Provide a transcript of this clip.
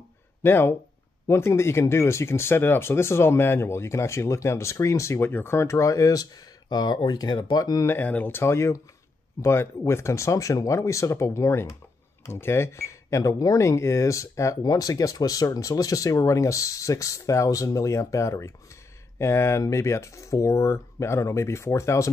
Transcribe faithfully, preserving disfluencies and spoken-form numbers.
Now, one thing that you can do is you can set it up. So this is all manual. You can actually look down the screen, see what your current draw is, uh, or you can hit a button and it'll tell you. But with consumption, why don't we set up a warning, okay? And the warning is at once it gets to a certain, so let's just say we're running a six thousand milliamp battery, and maybe at four, I don't know, maybe four thousand.